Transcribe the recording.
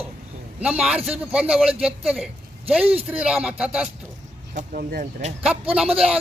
ನಮ್ಮ RCB ಪಂದ್ಯಗಳು ಗೆತ್ತದೆ. ಜೈ Shriram, ತಥಾಸ್ತು. Cup ನಮ್ದೇ ಅಂತಾರೆ. ಕಪ್ಪು ನಮ್ಮದೇ.